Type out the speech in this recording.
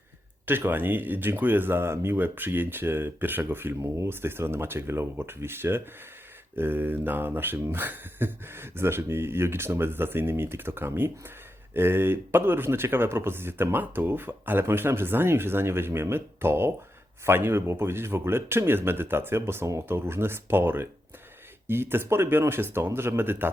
Cześć kochani, dziękuję za miłe przyjęcie pierwszego filmu. Z tej strony Maciek Wielobób oczywiście, z naszymi jogiczno-medytacyjnymi TikTokami. Padły różne ciekawe propozycje tematów, ale pomyślałem, że zanim się za nie weźmiemy, to fajnie by było powiedzieć w ogóle, czym jest medytacja, bo są o to różne spory. I te spory biorą się stąd, że medytacja